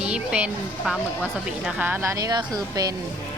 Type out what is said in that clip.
นี้เป็นปลาหมึกวาซาบินะคะ และนี่ก็คือเป็น